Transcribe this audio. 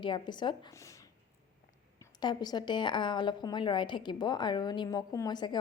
দিয়াৰ পিছত তাৰপিছতে অলপ সময় লৰাই থাকিব আৰু নিমখো মই চাগে।